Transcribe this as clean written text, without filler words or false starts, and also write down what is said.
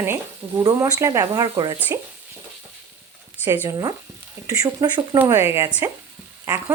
গুঁড়ো মশলা ব্যবহার করেছি, সেজন্য একটু শুকনো শুকনো হয়ে গেছে। এখন।